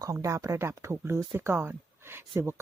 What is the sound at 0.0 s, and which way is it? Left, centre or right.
Speech, right.